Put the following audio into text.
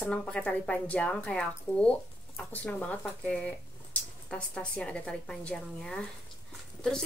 Senang pakai tali panjang kayak aku senang banget pakai tas-tas yang ada tali panjangnya. Terus.